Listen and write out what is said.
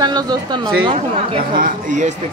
Están los dos tonos, Sí, ¿no? Como que ajá, y este.